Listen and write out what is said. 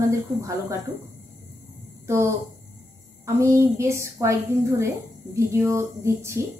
আপনাদের খুব ভালো কাটুক। তো আমি বেশ কয়েকদিন ধরে ভিডিও দিচ্ছি।